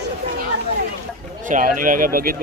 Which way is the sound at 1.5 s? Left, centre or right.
Right.